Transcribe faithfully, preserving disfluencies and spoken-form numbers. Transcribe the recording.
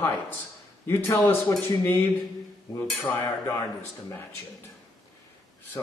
Heights. You tell us what you need, we'll try our darndest to match it. So.